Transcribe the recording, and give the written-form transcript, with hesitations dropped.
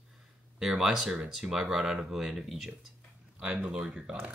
They are my servants, whom I brought out of the land of Egypt. I am the Lord your God.